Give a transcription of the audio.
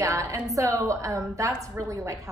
Yeah, and so that's really like how